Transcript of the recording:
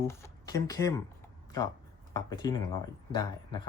เข้มๆ ก็ปรับไปที่ 100 ได้นะครับ